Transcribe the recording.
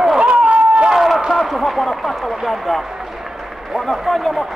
Bao la tatu hapo wanapata Waganda, wanafanya.